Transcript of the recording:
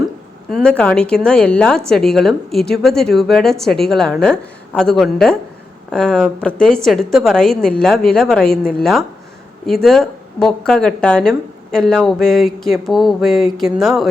ഇന്ന് കാണിക്കുന്ന എല്ലാ ചെടികളും 20 രൂപയുടെ ചെടികളാണ്. അതുകൊണ്ട് പ്രത്യേകിച്ച് എടുത്ത് പറയുന്നില്ല, വില പറയുന്നില്ല. ഇത് ബൊക്ക കെട്ടാനും എല്ലാം പൂ ഉപയോഗിക്കുന്ന.